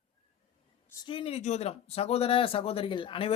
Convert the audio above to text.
ஸ்ரீநிதி ஜோதிடம் சகோதர சகோதரிகள் அனைவருக்கும்.